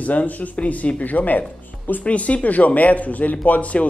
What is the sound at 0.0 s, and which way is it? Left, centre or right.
Speech, left.